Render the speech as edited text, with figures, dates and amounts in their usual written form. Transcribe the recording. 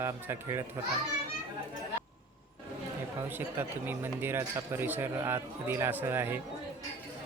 आमचा खेळत होता. हे पाहू शकता तुम्ही, मंदिराचा परिसर आतमधील असं आहे.